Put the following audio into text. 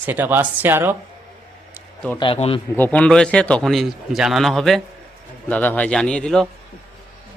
Set আসছে আরও, তো ওটা এখন গোপন রয়েছে, তখনই জানানো হবে। দাদা ভাই জানিয়ে দিল।